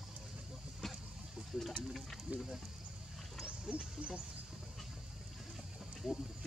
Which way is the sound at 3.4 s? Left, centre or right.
Right.